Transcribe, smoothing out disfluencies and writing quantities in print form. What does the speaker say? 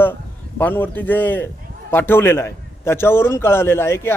पानवरती जे पाठवलेलं आहे त्याच्यावरून कळालेलं आहे की.